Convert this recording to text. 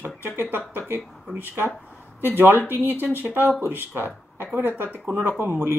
ঝকঝকে তকতকে পরিষ্কার, যে জলটি নিয়েছেন সেটাও পরিষ্কার, একেবারে তাতে কোনো রকম মলিন।